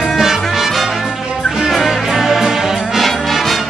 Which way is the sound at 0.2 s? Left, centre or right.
Centre.